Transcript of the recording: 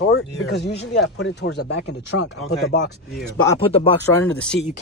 Because usually I put it towards the back in the trunk. I put the box, but I put the box right under the seat. You